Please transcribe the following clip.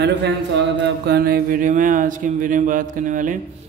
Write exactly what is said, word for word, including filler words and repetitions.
Hello friends, स्वागत है आपका नए वीडियो में। आज की हम वीडियो में बात करने वाले हैं।